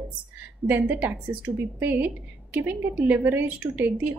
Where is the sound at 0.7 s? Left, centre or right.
Right.